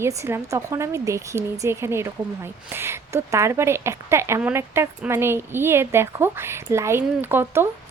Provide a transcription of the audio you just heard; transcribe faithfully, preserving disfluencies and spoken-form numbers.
গিয়েছিলাম তখন আমি দেখিনি যে এখানে এরকম হয়। তো তারপরে একটা এমন একটা মানে ইয়ে দেখো লাইন কত।